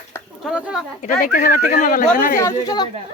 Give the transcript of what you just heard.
চলো চলো। এটা দেখতে সবার থেকে মজা লাগে না রে? চলো।